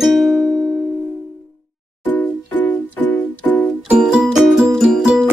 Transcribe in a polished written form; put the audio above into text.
(no speech)